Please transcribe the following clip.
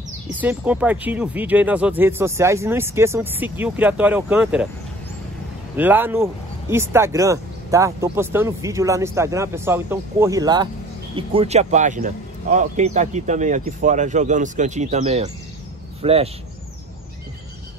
E sempre compartilhe o vídeo aí nas outras redes sociais. E não esqueçam de seguir o Criatório Alcântara lá no Instagram, tá? Tô postando vídeo lá no Instagram, pessoal, então corre lá e curte a página. Ó, quem tá aqui também, aqui fora, jogando os cantinhos também, ó. Flash.